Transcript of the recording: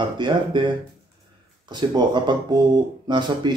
Arte-arte. Kasi po, kapag po nasa